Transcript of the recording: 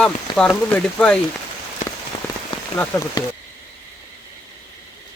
പറമ്പ് വെടിപ്പായി നഷ്ടപ്പെട്ടു.